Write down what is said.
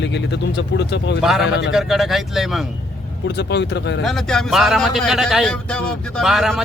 गेली तर तुमचं पुढचं पावित्र्य काय राहणार? बारामतीकर कडक आहेतलंय मग. पुढचं पावित्र्य काय राहील? नाही ना, ते आम्ही सांगणार नाही. बारामती कडक आहे. त्या बाबतीत आम्ही बारामती.